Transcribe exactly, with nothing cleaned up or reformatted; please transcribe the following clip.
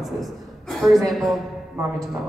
For example, Mami Tomoe.